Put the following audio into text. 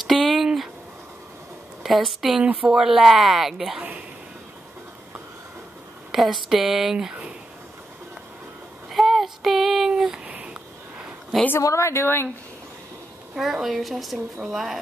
Testing. Testing for lag. Testing. Testing. Mason, what am I doing? Apparently you're testing for lag.